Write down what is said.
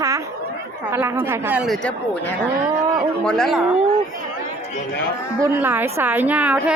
คะ ปลาร้าของใครคะ หรือเจ้าปู่เนี่ย โอ้ หมดแล้วเหรอ บุญหลายสายยาวแท้